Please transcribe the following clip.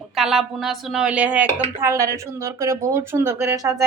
কালা বুনা সুনা হইলে হ্যাঁ একদম থালটারে সুন্দর করে বহুত সুন্দর করে সাজায়।